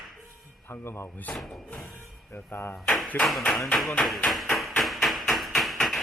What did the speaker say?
판금하고 있습니다. 다 지금은 아는 직원들이고.